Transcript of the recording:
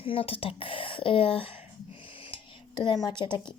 No to tak. Tutaj macie taki